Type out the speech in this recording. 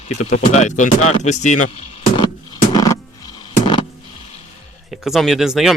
Які то пропадають контакт постійно. Як казав мій один знайомий,